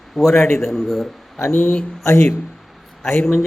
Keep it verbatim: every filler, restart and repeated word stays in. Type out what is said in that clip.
वऱ्हाडी धनगर आणि अहिर. अहिर म्हणजे.